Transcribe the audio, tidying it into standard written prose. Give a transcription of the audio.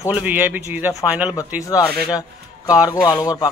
Full VIP चीज़ है, final 32,000 रुपये का, cargo all over.